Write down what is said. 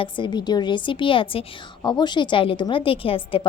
ভিডিওর রেসিপি আছে, অবশ্যই চাইলে তোমরা দেখে আসতে পারো।